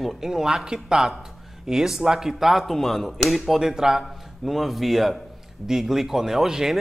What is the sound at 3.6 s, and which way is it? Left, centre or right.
A man's voice, centre.